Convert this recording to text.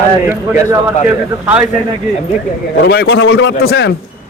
বড় ভাই, কথা বলতে পারতেছেন?